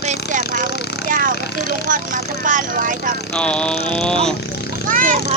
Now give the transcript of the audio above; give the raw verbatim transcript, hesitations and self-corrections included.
เป็นเสียงพระพุทธเจ้าที่หลวงพ่อมาสบ้านไว้ครับ อ๋อ หลวง